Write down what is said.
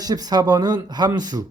84번은 함수.